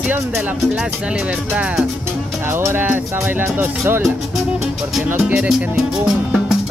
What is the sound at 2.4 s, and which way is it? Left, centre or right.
Speech, right.